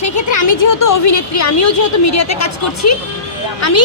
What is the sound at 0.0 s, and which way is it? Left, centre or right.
A woman's voice, left.